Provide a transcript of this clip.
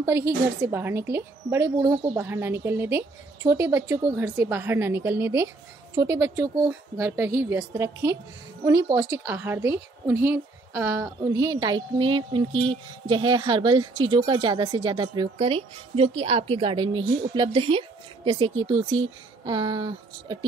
पर ही घर से बाहर निकलें, बड़े बूढ़ों को बाहर ना निकलने दें, छोटे बच्चों को घर से बाहर ना निकलने दें, छोटे बच्चों को घर पर ही व्यस्त रखें, उन्हें पौष्टिक आहार दें, उन्हें डाइट में उनकी जो है हर्बल चीज़ों का ज़्यादा से ज़्यादा प्रयोग करें जो कि आपके गार्डन में ही उपलब्ध हैं, जैसे कि तुलसी।